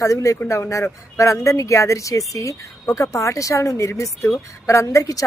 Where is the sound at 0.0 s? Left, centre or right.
Left.